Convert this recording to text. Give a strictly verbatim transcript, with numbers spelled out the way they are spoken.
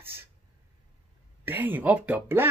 Dang, off the block.